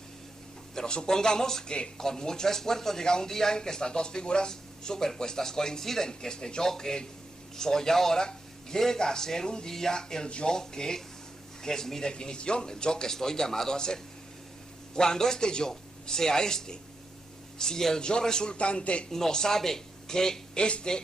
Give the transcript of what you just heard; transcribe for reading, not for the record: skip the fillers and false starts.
Pero supongamos que con mucho esfuerzo llega un día en que estas dos figuras superpuestas coinciden, que este yo que soy ahora llega a ser un día el yo que es mi definición, el yo que estoy llamado a ser. Cuando este yo sea este, si el yo resultante no sabe que este